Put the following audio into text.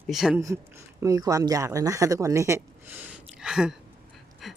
ดิฉัน ไม่มีความอยากเลยนะทุกวันนี้